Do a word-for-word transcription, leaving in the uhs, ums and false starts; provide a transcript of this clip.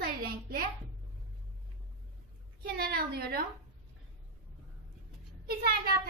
Sarı renkli. Kenara alıyorum. Bir tane daha.